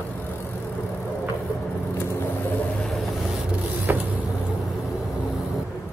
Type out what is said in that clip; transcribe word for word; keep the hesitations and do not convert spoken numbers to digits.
(no speech)